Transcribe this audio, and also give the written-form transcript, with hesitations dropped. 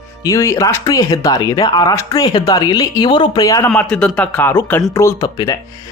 ಈ ರಾಷ್ಟ್ರೀಯ ಹೆದ್ದಾರಿ ಇದೆ. ಆ ರಾಷ್ಟ್ರೀಯ ಹೆದ್ದಾರಿಯಲ್ಲಿ ಇವರು ಪ್ರಯಾಣ ಮಾಡ್ತಿದ್ದಂಥ ಕಾರು ಕಂಟ್ರೋಲ್ ತಪ್ಪಿದೆ.